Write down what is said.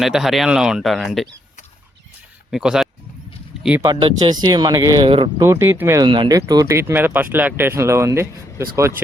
నేనైతే హర్యానాలో ఉంటానండి. మీకు ఒకసారి ఈ పడ్డ వచ్చేసి మనకి 2 టీత్ మీద ఉందండి. 2 టీత్ మీద ఫస్ట్ లాక్టేషన్లో ఉంది, చూసుకోవచ్చు.